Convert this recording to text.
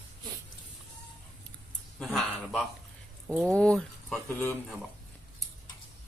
มาหาหรือบ่ โอ้ย ข้อยคือลืมแท้บ่